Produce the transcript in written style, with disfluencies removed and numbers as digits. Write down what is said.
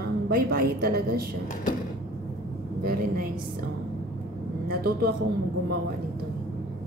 Bye-bye talaga siya. Very nice. Oh. Natuto akong gumawa nito.